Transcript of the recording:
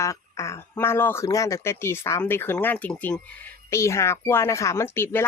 มารอขึ้นงานตั้งแต่ตี 3 ได้ขึ้นงานจริงๆ ตี 5 กว่านะคะ มันติดเวลา